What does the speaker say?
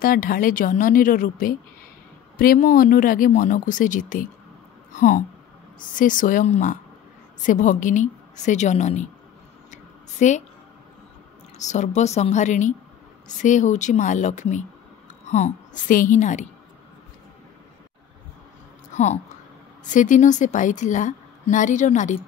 ଢାଳେ ଜନନୀର ରୂପେ, ପ୍ରେମ ଅନୁରାଗେ ମନକୁ ସେ ଜିତେ। ହଁ, ସେ ସ୍ୱୟଂ ମା, ସେ ଭଗିନୀ, ସେ ଜନନୀ, ସେ ସର୍ବସଂହାରିଣୀ, ସେ ହେଉଛି ମା ଲକ୍ଷ୍ମୀ। ହଁ, ସେ ହିଁ ନାରୀ। ହଁ, ସେଦିନ ସେ ପାଇଥିଲା ନାରୀର ନାରୀତ୍ୱ।